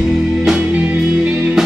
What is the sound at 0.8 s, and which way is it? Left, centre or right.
Music, centre.